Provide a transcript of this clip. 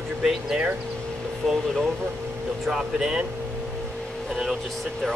Your bait in there, you'll fold it over, you'll drop it in, and it'll just sit there.